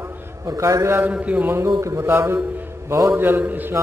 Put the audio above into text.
और कायदे आज़म की उमंगों के मुताबिक बहुत जल्द इस्लाम।